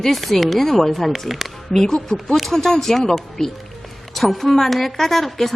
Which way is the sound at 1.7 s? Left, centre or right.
Centre.